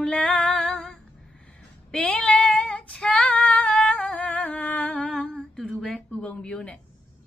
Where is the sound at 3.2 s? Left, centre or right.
Left.